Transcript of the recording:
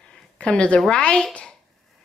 Come to the right.